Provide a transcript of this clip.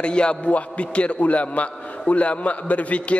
Karya buah pikir ulama. Ulama berfikir.